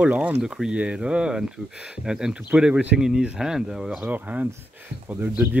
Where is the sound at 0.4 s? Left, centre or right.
Centre.